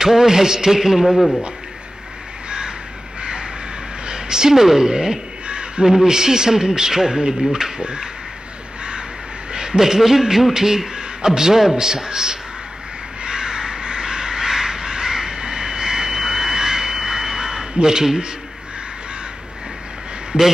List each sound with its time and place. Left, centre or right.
0.0 s music: centre
1.0 s speech: centre
3.2 s crow: right
4.1 s a woman's voice: right
5.5 s a sound: right
5.9 s a man's voice: centre
7.8 s speech: right
9.5 s a man's voice: right
10.5 s music: centre
11.0 s a man's voice: right
13.2 s crow: right
17.8 s a man's voice: centre